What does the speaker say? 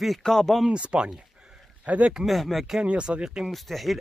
فيه كابا من اسبانيا. هذاك مهما كان يا صديقي مستحيل.